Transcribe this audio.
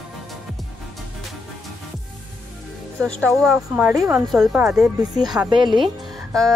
So stove off ಮಾಡಿ ಒಂದು ಸ್ವಲ್ಪ ಅದೇ ಬಿಸಿ ಹಬೆಲಿ.